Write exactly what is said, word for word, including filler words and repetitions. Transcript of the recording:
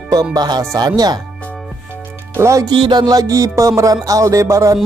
Pembahasannya. Lagi dan lagi pemeran Aldebaran.